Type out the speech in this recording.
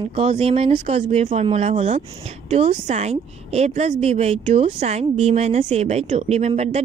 Cos A minus cos B এর formula হলো 2 sin A plus B by 2 sin B minus A by 2. Remember the.